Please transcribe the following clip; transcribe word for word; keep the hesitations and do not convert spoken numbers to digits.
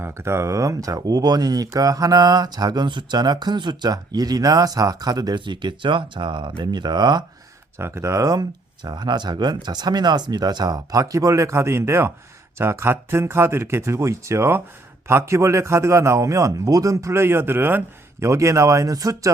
그 다음 자, 오 번이니까 하나 작은 숫자나 큰 숫자 일이나 사 카드 낼 수 있겠죠. 자, 냅니다. 자, 그 다음 자, 하나 작은, 자, 삼이 나왔습니다. 자, 바퀴벌레 카드인데요. 자, 같은 카드 이렇게 들고 있죠. 바퀴벌레 카드가 나오면 모든 플레이어들은 여기에 나와 있는 숫자